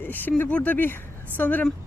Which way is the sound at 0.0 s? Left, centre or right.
Left.